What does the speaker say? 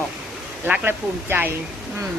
รักและภูมิใจ